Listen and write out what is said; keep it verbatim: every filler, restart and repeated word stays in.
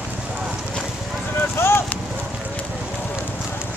Prisoners halt!